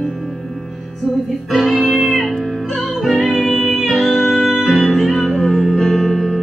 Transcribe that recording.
So if you feel the way I do.